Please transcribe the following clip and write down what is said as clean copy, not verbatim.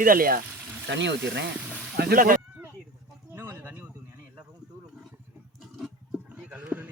இதா இல்லையா? தண்ணியை ஊற்றிடுறேன். இன்னும் கொஞ்சம் தண்ணி ஊற்றணும், ஏன்னா எல்லா பக்கமும் தூள் பிடிச்சிருச்சு. கழுவுறது.